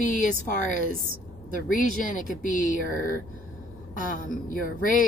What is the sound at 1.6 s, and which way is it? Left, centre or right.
Speech, left.